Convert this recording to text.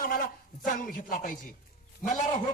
आम्हाला जाणून घेतला पाहिजे. मल्हारराव.